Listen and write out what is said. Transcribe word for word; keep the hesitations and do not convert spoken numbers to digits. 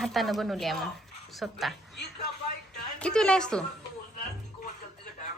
हातानं बनवली आहे मग स्वतः. कितीला आहेस तू?